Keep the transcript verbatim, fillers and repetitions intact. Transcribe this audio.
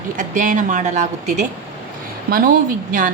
ಅಧ್ಯಯನ ಮಾಡಲಾಗುತ್ತಿದೆ. ಮನೋವಿಜ್ಞಾನ.